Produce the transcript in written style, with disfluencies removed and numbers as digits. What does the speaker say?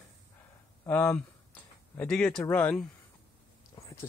I did get it to run. It's a